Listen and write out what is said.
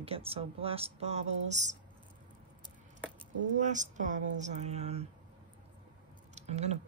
Get so blessed baubles. Blessed baubles I am. I'm gonna